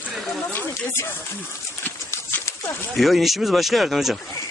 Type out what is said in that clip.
Yo, inişimiz başka yerden hocam.